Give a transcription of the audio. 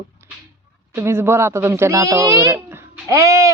तुम्हीच बोला आता तुमच्या नातावर. ए.